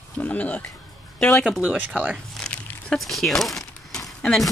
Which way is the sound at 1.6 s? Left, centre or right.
Centre.